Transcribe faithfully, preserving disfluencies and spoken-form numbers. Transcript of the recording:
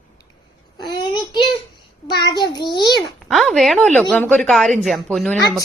എനിക്ക് ഭാര്യ വീണു. ആ, വേണമല്ലോ. അപ്പൊ നമുക്കൊരു കാര്യം ചെയ്യാം, പൊന്നൂന് നമുക്ക്.